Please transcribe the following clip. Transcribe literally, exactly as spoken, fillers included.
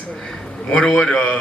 Moreover, uh,